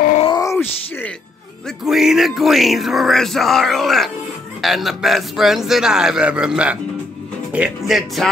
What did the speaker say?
Oh shit! The Queen of Queens, Marissa Arlette, and the best friends that I've ever met. Hypnotize.